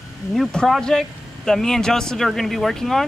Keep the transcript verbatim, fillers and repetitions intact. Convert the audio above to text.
New project that me and Joseph are gonna be working on.